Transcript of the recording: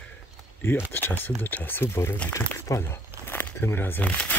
I od czasu do czasu borowiczek wpada. Tym razem.